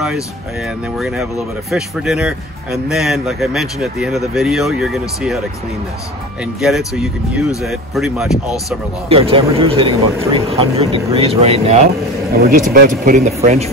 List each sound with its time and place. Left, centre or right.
0.9 s speech: centre
6.4 s speech: centre
9.1 s speech: right
12.4 s speech: right